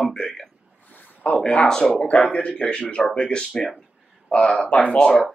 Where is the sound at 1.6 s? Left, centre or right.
Centre.